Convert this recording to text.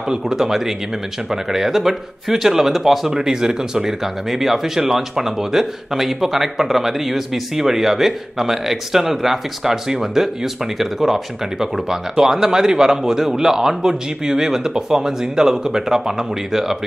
Apple கொடுத்த மாதிரி எங்கேயுமே மென்ஷன் பண்ண கிடையாது. பட் ஃபியூச்சர்ல வந்து பாசிபிலிட்டிஸ் இருக்குன்னு சொல்லியிருக்காங்க. Maybe official launch பண்ணும்போது நம்ம இப்போ கனெக்ட் பண்ற மாதிரி USB-C வழியாவே நம்ம எக்ஸ்டர்னல் கிராஃபிக்ஸ் கார்ட்ஸையும் வந்து யூஸ் பண்ணிக்கிறதுக்கு ஒரு ஆப்ஷன் கண்டிப்பா கொடுப்பாங்க. ஸோ அந்த மாதிரி வரும்போது உள்ள ஆன்போர்ட் GPUவே வந்து பெர்ஃபார்மன்ஸ் இந்த அளவுக்கு பெட்டரா பண்ண முடியுது.